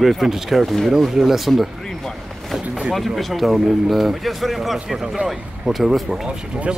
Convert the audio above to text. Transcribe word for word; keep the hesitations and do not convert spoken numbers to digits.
Great vintage car thing. You know, there last Sunday. Down in uh, Hotel Westport.